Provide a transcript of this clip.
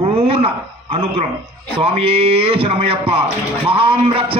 పూర్ణ అనుగ్రహం. స్వామియే శరణమయ్యప్ప. మహాం రక్ష.